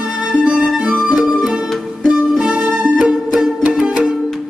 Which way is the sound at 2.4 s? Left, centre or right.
Right.